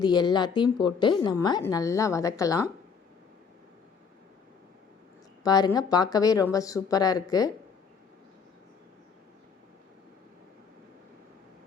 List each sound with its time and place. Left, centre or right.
0.0 s a woman's voice: centre
5.4 s a woman's voice: centre